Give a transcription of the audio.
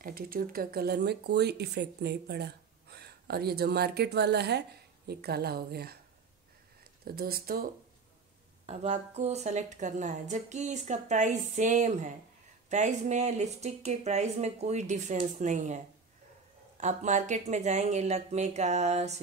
Attitude का colour में कोई इफ़ेक्ट नहीं पड़ा और ये जो मार्केट वाला है ये काला हो गया। तो दोस्तों अब आपको सेलेक्ट करना है, जबकि इसका प्राइस सेम है। प्राइस में, लिपस्टिक के प्राइस में कोई डिफरेंस नहीं है। आप मार्केट में जाएंगे लक्मे का,